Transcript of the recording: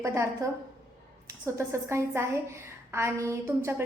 पदार्थ. सो तसंच काहीच आहे. आणि तुमच्याकडे.